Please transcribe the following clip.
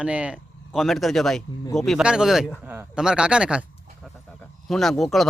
અને કોમેન્ટ કરજો ભાઈ. ગોપી ગોપીભાઈ, તમારા કાકાને ખાસ. હું ના ગોકળ.